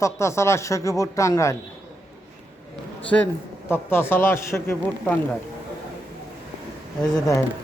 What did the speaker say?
তক্তারচালা সখীপুর টাঙ্গাইল, বুঝছেন? তক্তারচালা সখীপুর টাঙ্গাইল। এই যে দেখেন।